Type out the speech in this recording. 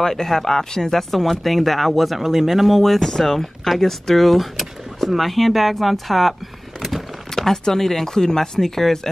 I like to have options. That's the one thing that I wasn't really minimal with, so I just threw some of my handbags on top. I still need to include my sneakers.